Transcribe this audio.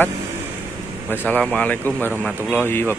Wassalamualaikum warahmatullahi wabarakatuh.